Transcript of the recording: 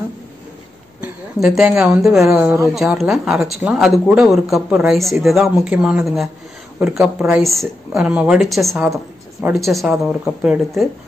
இந்த தேங்காய் வந்து வேறு ஒரு ஜாரில் அரைச்சிக்கலாம். அது கூட ஒரு கப்பு ரைஸ், இதுதான் முக்கியமானதுங்க. ஒரு கப் ரைஸ், நம்ம வடித்த சாதம் ஒரு கப்பு எடுத்து.